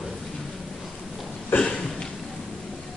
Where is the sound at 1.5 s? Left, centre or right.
Left.